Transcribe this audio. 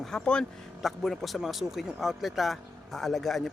Hapon. Takbo na po sa mga suki nyong outlet ha. Aalagaan niyo.